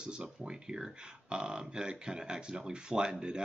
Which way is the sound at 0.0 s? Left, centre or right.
Right.